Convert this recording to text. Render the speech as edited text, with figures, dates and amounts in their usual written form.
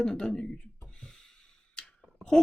된다는 얘기죠.